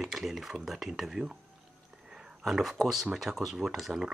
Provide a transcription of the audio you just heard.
Clearly from that interview. And of course, Machakos voters are not